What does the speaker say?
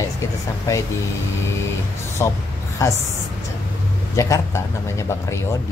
Guys, kita sampai di sop khas Jakarta, namanya Bang Rio.